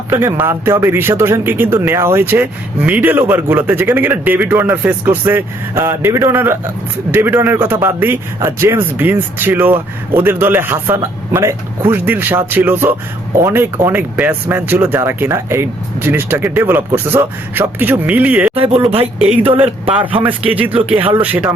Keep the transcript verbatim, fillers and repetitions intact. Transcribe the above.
আপনাকে মানতে হবে, রিশাদ হোসেনকে কিন্তু নেওয়া হয়েছে মিডল ওভারগুলোতে, যেখানে কিনা David Warner face করছে। আহ, ডেভিড ওয়ার্নার ডেভিড ওয়ার্নারের কথা বাদ দিই, আহ, জেমস ভিন্স ছিল ওদের দলে, হাসান মানে খুশদিল শাহ ছিল। সো অনেক অনেক ব্যাটসম্যান ছিল যারা কিনা এই জিনিসটাকে ডেভেলপ করছে। সো সবকিছু মিলিয়ে তাই বললো ভাই, এই দলের পারফরমেন্স, কে জিতলো কে হারলো সেটা।